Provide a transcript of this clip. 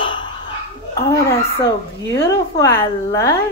Oh, that's so beautiful. I love